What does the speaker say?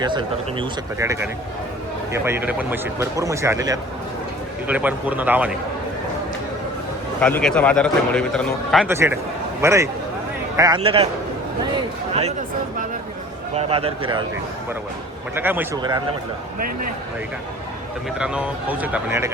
असेल तर तुम्ही येऊ शकता त्या ठिकाणी. हे पाहिजे, इकडे पण म्हशी आहेत, भरपूर म्हशी आलेल्या आहेत. इकडे पण पूर्ण दावाने तालुक्याचा बाजार असल्यामुळे मित्रांनो. काय म्हणतो शेड, बरं आहे? काय आणलं काय? नाही. बाजार फिरायला ते बरोबर. म्हटलं काय म्हशी वगैरे आणलं म्हटलं? नाही. नाही का? तर मित्रांनो, पाहू शकता आपण या ठिकाणी.